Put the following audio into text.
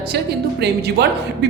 কিন্তু প্রেম জীবন।